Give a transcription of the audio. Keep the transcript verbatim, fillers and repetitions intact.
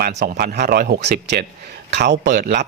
มาณ สองพันห้าร้อยหกสิบเจ็ด เขาเปิดรับ